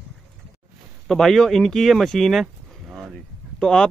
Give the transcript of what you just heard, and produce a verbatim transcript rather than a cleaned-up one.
तो भाइयों इनकी ये मशीन है। हाँ जी। तो आप।